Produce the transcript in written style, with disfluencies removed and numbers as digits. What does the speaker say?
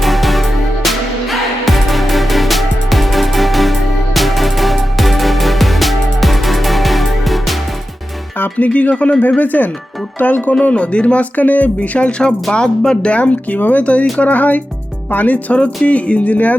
আপনি কি কখনো ভেবেছেন উত্তাল কোনো নদীর মাঝখানে বিশাল সব বাঁধ বা ড্যাম কিভাবে তৈরি করা হয়? পানির স্রোত কি ইঞ্জিনিয়ার?